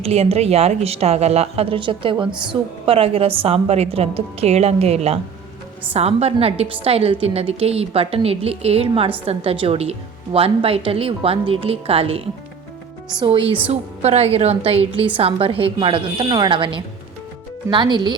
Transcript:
ಇಡ್ಲಿ ಅಂದರೆ ಯಾರಿಗಿಷ್ಟ ಆಗಲ್ಲ? ಅದ್ರ ಜೊತೆ ಒಂದು ಸೂಪರಾಗಿರೋ ಸಾಂಬಾರು ಇದ್ರಂತೂ ಕೇಳಂಗೆ ಇಲ್ಲ. ಸಾಂಬಾರನ್ನ ಡಿಪ್ ಸ್ಟೈಲಲ್ಲಿ ತಿನ್ನೋದಕ್ಕೆ ಈ ಬಟನ್ ಇಡ್ಲಿ ಏಳು ಮಾಡಿಸಿದಂಥ ಜೋಡಿ. ಒನ್ ಬೈಟಲ್ಲಿ ಒಂದು ಇಡ್ಲಿ ಖಾಲಿ. ಸೊ ಈ ಸೂಪರಾಗಿರುವಂಥ ಇಡ್ಲಿ ಸಾಂಬಾರು ಹೇಗೆ ಮಾಡೋದು ಅಂತ ನೋಡೋಣ ಬನ್ನಿ. ನಾನಿಲ್ಲಿ